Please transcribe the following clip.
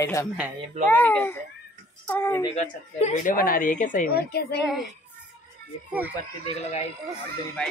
हम है ये ब्लॉगर ही कहते हैं। ये देखो छत पे वीडियो बना रही है क्या सही में? और क्या सही में। ये फूल पत्ती देख लो गाइस। और भाई।